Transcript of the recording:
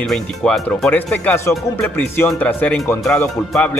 2024. Por este caso cumple prisión tras ser encontrado culpable.